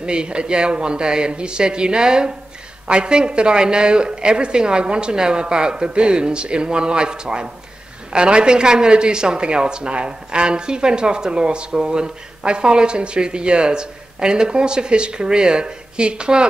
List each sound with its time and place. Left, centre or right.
0.0 s a woman's voice: right